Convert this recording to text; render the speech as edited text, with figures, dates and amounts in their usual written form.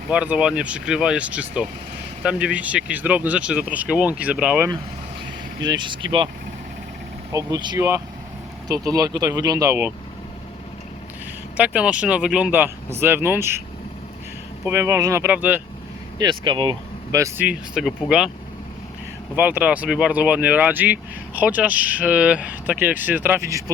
Bardzo ładnie przykrywa, jest czysto. Tam, gdzie widzicie jakieś drobne rzeczy, to troszkę łąki zebrałem. I zanim się skiba obróciła, to dlatego tak wyglądało. Tak ta maszyna wygląda z zewnątrz. Powiem Wam, że naprawdę jest kawał bestii z tego pługa. Valtra sobie bardzo ładnie radzi, chociaż takie jak się trafi gdzieś po